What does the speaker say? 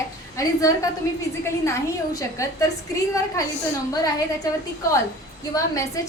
आणि जर का तुम्ही फिजिकली नाही येऊ शकत, तर स्क्रीनवर खाली जो नंबर आहे त्याच्यावरती कॉल किंवा मेसेज.